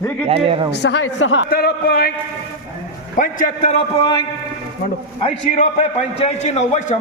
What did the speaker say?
हे किती? 6 6. 70 रुपये, 75 रुपये, 80 रुपये, 85, 90.